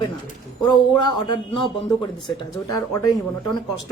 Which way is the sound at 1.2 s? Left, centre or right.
Centre.